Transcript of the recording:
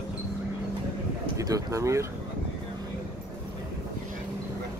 Időt nem ír.